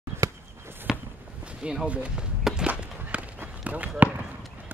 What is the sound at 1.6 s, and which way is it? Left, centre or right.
Speech, centre.